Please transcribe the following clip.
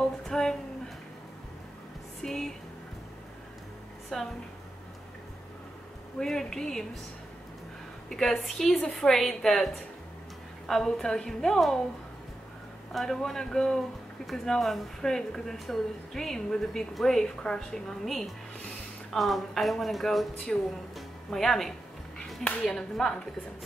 All the time see some weird dreams because he's afraid that I will tell him no, I don't want to go because now I'm afraid because I saw this dream with a big wave crashing on me. I don't want to go to Miami at the end of the month because I'm